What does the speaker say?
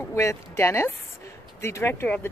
With Dennis, the director of the